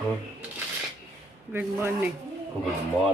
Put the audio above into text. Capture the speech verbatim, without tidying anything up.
Good morning. Good morning.